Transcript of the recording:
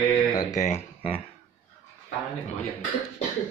Oke. Ya. Tangannya goyang.